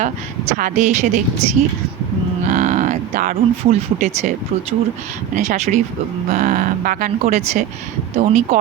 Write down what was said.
ছাদে এসে দেখছি দারুণ ফুল ফুটেছে প্রচুর, মানে শাশুড়ি বাগান করেছে, তো উনি।